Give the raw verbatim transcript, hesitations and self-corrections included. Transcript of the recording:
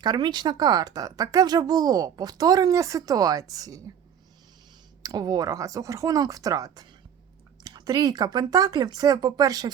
Кармічна карта. Таке вже було. Повторення ситуації у ворога за рахунок втрат. Трійка пентаклів — це, по-перше,